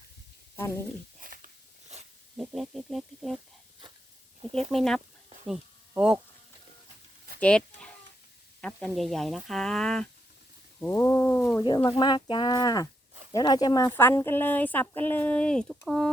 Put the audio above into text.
ด้านนี้อีก เล็กๆเล็กๆเล็กๆเล็กๆไม่นับ นี่หก เจ็ด นับกันใหญ่ ๆ นะคะ โอ้เยอะมากๆจ้า เดี๋ยวเราจะมาฟันกันเลย สับกันเลย ทุกค